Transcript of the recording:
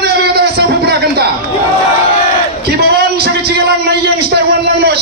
Ne em ïa kata ka 48 kynta? Kiba wan sha ka jingïalang na ïing shatai wan lang noh.